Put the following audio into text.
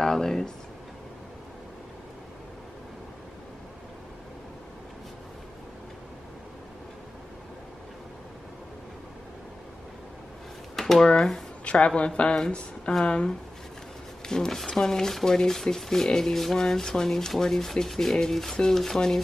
For traveling funds. 20, 40, 60, 81, 20, 40, 60, 82, 20,